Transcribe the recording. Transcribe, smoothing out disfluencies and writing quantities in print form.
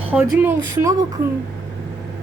Hacim oluşuna bakın.